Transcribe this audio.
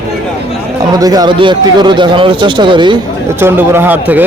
আমরা দেখি আরো দুই একটি করে দেখানোর চেষ্টা করি এই চণ্ডীপুরা হাট থেকে।